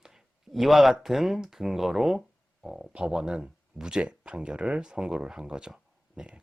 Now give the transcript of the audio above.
이와 같은 근거로 법원은 무죄 판결을 선고를 한 거죠. 네.